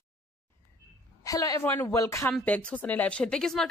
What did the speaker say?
Hello everyone, welcome back to Sunday Live Show. Thank you so much.